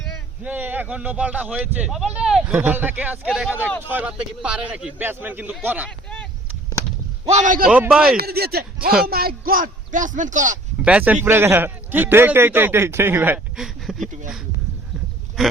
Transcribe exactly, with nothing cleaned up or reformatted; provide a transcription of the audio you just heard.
যে এখন নোবলটা হয়েছে, নোবলটাকে আজকে দেখা যাক ছয় মারতে কি পারে নাকি। ব্যাটসম্যান কিন্তু করা। ও মাই গড, ও ভাই। মেরে দিয়েছে। ও মাই গড, ব্যাটসম্যান করা। ব্যাটসম্যান পুরো গেল। ঠিক ঠিক ঠিক ঠিক ঠিক ভাই।